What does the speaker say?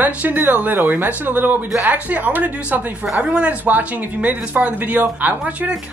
Mentioned it a little. We mentioned a little what we do. Actually, I want to do something for everyone that is watching. If you made it this far in the video, I want you to